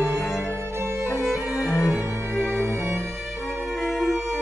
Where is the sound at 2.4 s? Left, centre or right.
Right.